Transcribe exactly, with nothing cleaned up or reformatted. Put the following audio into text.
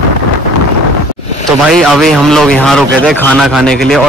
तो भाई अभी हम लोग यहाँ रुके थे खाना खाने के लिए। और।